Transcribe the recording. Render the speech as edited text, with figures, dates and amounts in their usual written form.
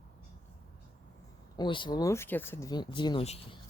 Ось волошки, а це дзвіночки.